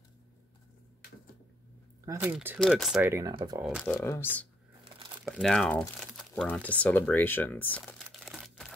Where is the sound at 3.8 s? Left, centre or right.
Centre.